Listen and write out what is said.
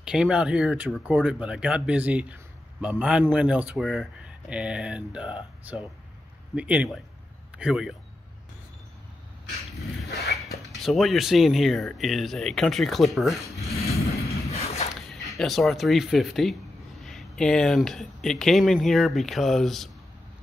Came out here to record it, but I got busy. My mind went elsewhere, and so anyway, here we go. So what you're seeing here is a Country Clipper SR350, and it came in here because